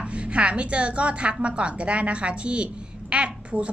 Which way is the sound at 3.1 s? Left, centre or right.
Right.